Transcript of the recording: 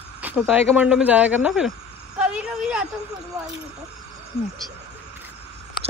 तो ताइक्वांडो में जाया करना फिर। कभी कभी जाता हूँ फुटबॉल में तो। अच्छा।